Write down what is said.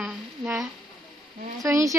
来，春一。